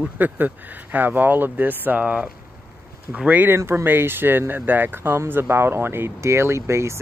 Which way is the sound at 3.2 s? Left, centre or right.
Right.